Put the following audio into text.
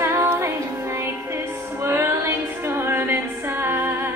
Howling like this swirling storm inside.